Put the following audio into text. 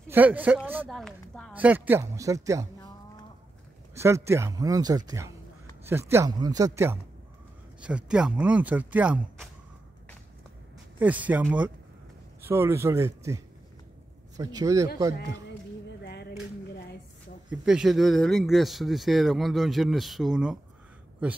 Solo da lontano. Saltiamo, saltiamo. No. Saltiamo, non saltiamo. Saltiamo, non saltiamo. Saltiamo, non saltiamo. E siamo soli soletti. Faccio vedere qua. Piacere di vedere l'ingresso. Mi piace di vedere l'ingresso di sera quando non c'è nessuno.